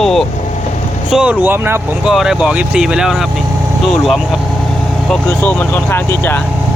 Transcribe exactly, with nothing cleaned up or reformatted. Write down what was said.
โซ่หลวมนะครับ ผมก็ได้บอก FC ไปแล้วนะครับนี่โซ่หลวมครับ ก็คือโซ่มันค่อนข้างที่จะ